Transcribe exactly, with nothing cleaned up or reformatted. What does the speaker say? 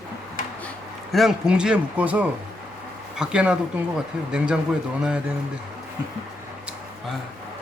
그냥 봉지에 묶어서 밖에 놔뒀던 것 같아요. 냉장고에 넣어놔야 되는데. 아.